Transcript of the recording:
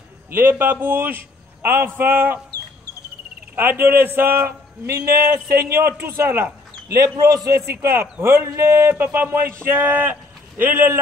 Les babouches, enfants, adolescents, mineurs, seniors, tout ça là. Les brosses recyclables. Olé, papa moins cher. Il est là.